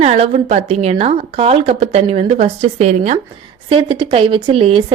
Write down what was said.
அளவுன்னு பார்த்தீங்கன்னா 1/4 கப்பு தண்ணி வந்து ஃபஸ்ட்டு சேருங்க. சேர்த்துட்டு கை வச்சு லேசாக